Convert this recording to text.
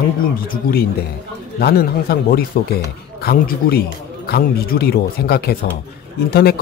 강구 미주구리인데 나는 항상 머릿속에 강주구리, 강미주리로 생각해서 인터넷.